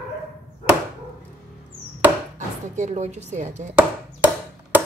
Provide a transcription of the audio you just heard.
Hasta que el hoyo se haya.